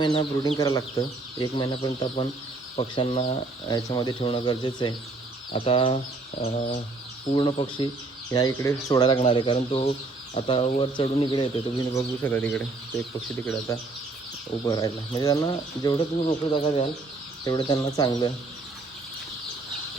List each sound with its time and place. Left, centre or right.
0.0 s speech: centre